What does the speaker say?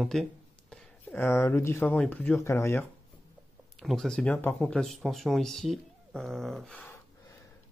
Le diff avant est plus dur qu'à l'arrière. Donc ça c'est bien. Par contre la suspension ici,